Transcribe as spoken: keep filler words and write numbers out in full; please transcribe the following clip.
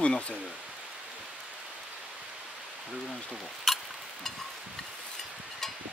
乗せる。これぐらいにしとこう。